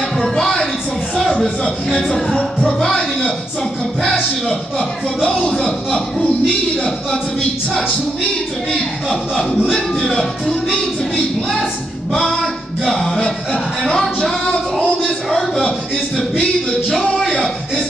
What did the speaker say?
Providing some service and providing some compassion for those who need to be touched, who need to be lifted, who need to be blessed by God. And our jobs on this earth is to be the joy, is